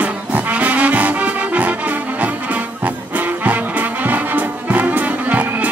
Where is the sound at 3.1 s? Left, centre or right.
Right.